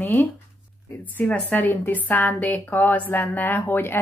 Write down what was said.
Szíve szerinti szándéka az lenne, hogy